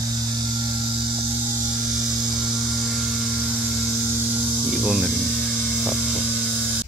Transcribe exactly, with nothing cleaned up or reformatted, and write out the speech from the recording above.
이 번 홀입니다. 파포.